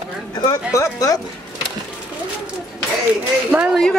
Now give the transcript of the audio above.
Up, up, up. Hey, hey. Lila, you